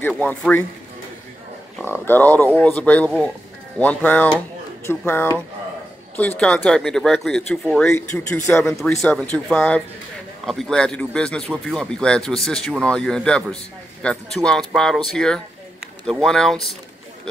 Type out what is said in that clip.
Get one free. Got all the oils available, 1 pound, 2 pound. Please contact me directly at 248-227-3725. I'll be glad to do business with you. I'll be glad to assist you in all your endeavors. Got the 2-ounce bottles here, the 1 ounce, the